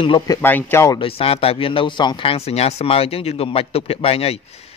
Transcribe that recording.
លុបភាគបែងចោលដោយសារតែវានៅសងខាងសញ្ញាស្មើអញ្ចឹងយើងកុំបាច់ទុកភាគបែងអី។